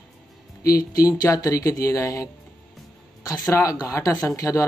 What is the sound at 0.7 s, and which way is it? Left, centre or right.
Speech, left.